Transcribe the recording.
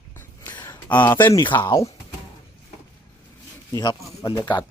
เส้นหมี่ขาว นี่ครับ บรรยากาศ